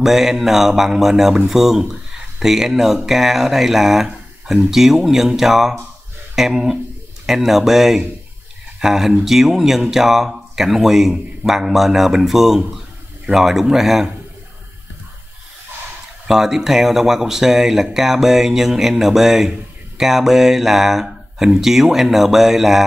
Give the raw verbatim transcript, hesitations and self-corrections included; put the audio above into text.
bê en bằng em en bình phương. Thì en ca ở đây là hình chiếu nhân cho em en bê, à, hình chiếu nhân cho cạnh huyền bằng em en bình phương. Rồi đúng rồi ha. Rồi tiếp theo ta qua câu C là ca bê nhân en bê. ca bê là hình chiếu, en bê là.